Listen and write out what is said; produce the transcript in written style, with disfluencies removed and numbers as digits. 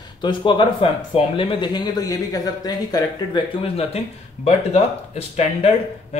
तो इसको अगर फॉर्मूले में देखेंगे तो ये भी कह सकते हैं कि corrected vacuum is nothing but the standard